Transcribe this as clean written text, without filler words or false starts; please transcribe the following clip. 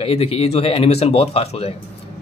ये देखिए ये जो है एनिमेशन बहुत फास्ट हो जाएगा।